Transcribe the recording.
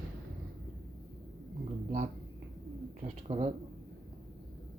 Blood test করার।